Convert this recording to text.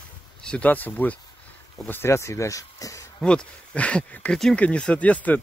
Ситуация будет обостряться и дальше. Вот, картинка не соответствует.